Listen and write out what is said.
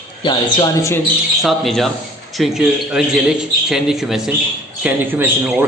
Yani şu an için satmayacağım. Çünkü öncelik kendi kümesim. Kendi kümesimi.